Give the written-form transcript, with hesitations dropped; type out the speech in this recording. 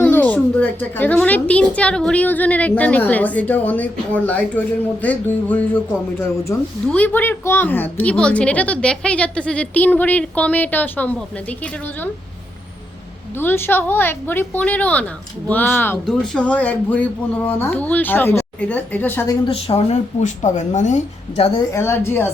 অনেক সুন্দর একটা এটা মনে হয় 3-4 ভরি ওজনের একটা নেকলেস। এটা অনেক লাইট ওয়েটের মধ্যে, 2 ভরিরও কম এটার ওজন। 2 ভরির কম? হ্যাঁ, 2 ভরিরও কি বলছেন? এটা তো দেখাই যাচ্ছে যে 3 ভরির কমে এটা সম্ভব না। দেখি এটার ওজন। দুল সহ 1 ভরি 15 আনা। ওয়াও, দুল সহ 1 ভরি 15 আনা। দুল সহ। এটার সাথে কিন্তু স্বর্ণের পুশ পাবেন, মানে যাদের অ্যালার্জি আছে।